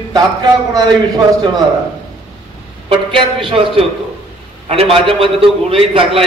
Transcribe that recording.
तात्काळ कोणाला विश्वास ठेवणारा, पटक्यात विश्वास ठेवतो आणि माझ्यामध्ये तो गुणही चांगला.